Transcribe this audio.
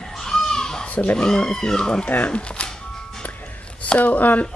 So let me know if you would want that. So